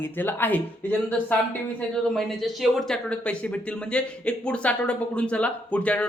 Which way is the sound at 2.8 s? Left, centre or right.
Centre.